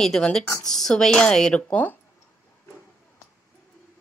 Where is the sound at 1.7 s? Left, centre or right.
Left.